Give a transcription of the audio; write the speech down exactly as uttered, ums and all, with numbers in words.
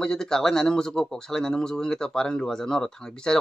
Jodi kaklainani muchungo kok salainani muchungo hingke to parani ruwaja norok thangwi bichar.